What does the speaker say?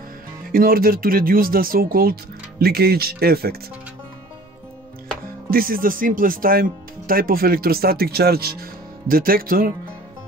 in order to reduce the so-called leakage effect. This is the simplest type of electrostatic charge detector.